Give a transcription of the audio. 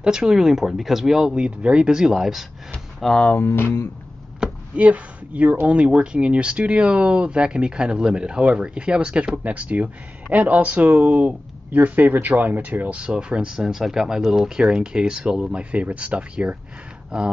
That's really, really important because we all lead very busy lives. If you're only working in your studio, that can be kind of limited. However, if you have a sketchbook next to you and also your favorite drawing materials, so for instance, I've got my little carrying case filled with my favorite stuff here.